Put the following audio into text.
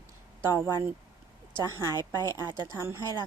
ต่อวัน จะหายไปอาจจะทำให้รา